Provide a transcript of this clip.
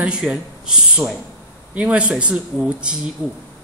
能选水，因为水是无机物。